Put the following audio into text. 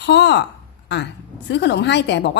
พ่ออ่ะซื้อขนมให้แต่บอกว่า